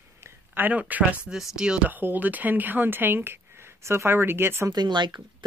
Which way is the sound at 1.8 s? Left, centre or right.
Right.